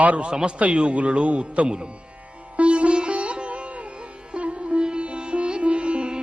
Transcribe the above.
వారు సమస్త యోగులలో ఉత్తములు.